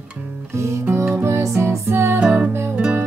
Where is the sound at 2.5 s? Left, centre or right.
Right.